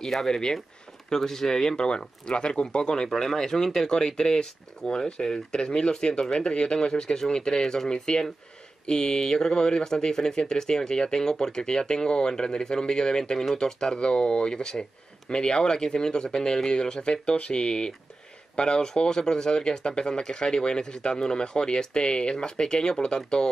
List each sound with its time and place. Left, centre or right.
0.3 s speech: left
1.1 s speech: centre
1.6 s speech: left
17.0 s speech: left